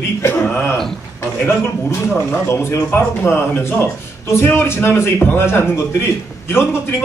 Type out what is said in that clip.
있구나. 아, 내가 이걸 모르고 살았나? 너무 세월 빠르구나 하면서 또 세월이 지나면서 이 변하지 않는 것들이 이런 것들인.